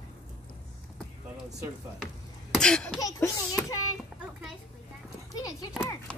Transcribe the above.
Thought I was certified. Okay, Queena, your turn. Oh, can I squeeze that? Queena, it's your turn.